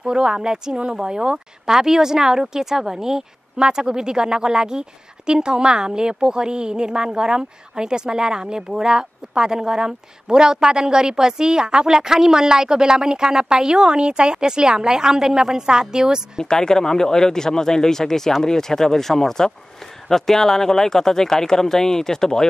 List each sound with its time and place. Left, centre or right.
0.0 s a woman's voice: centre
16.3 s speech: centre